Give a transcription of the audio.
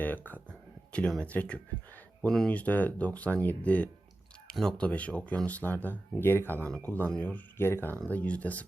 Kilometre küp. Bunun %97.5'i okyanuslarda, geri kalanı kullanıyor. Geri kalanı da